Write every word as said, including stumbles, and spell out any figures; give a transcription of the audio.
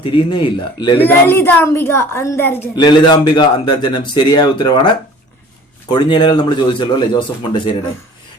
തിരിയുന്നേ ഇല്ല. ലളിതാ ലളിതാംബിക അന്തർജനം. ലളിതാംബിക അന്തർജനം ശരിയായ ഉത്തരവാണ്. കൊഴിഞ്ഞിലകൾ നമ്മൾ ചോദിച്ചല്ലോ, അല്ലെ? ജോസഫ് മുണ്ടശ്ശേരിയുടെ.